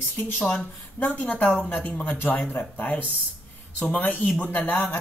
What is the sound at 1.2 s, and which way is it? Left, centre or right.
Speech, left.